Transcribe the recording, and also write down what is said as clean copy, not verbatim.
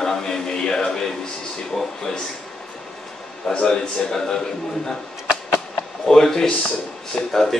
რამე მეიარაღეების ის იყო, ახლა ეს ბაზალეთზეა გადაღებული და ყოველთვის ისეთ.